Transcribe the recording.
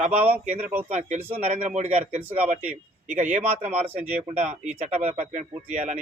ప్రభావం కేంద్ర ప్రభుత్వానికి తెలుసు, నరేంద్ర మోడీ గారికి తెలుసు. కాబట్టి ఇక ఏమాత్రం ఆలస్యం చేయకుండా ఈ చట్టబద్ధ ప్రక్రియను పూర్తి చేయాలని.